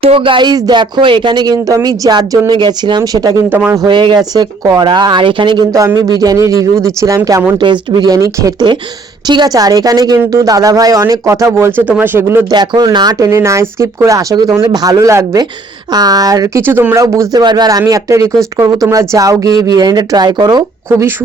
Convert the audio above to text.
তো গাইজ দেখো, এখানে কিন্তু আমি যার জন্য গেছিলাম সেটা কিন্তু আমার হয়ে গেছে করা। আর এখানে কিন্তু আমি বিরিয়ানির রিভিউ দিচ্ছিলাম কেমন টেস্ট বিরিয়ানি খেতে, ঠিক আছে। আর এখানে কিন্তু দাদাভাই অনেক কথা বলছে, তোমরা সেগুলো দেখো না টেনে না স্কিপ করে, আশা করি তোমাদের ভালো লাগবে আর কিছু তোমরাও বুঝতে পারবে। আর আমি একটা রিকোয়েস্ট করবো, তোমরা যাও গিয়ে বিরিয়ানিটা ট্রাই করো, খুবই।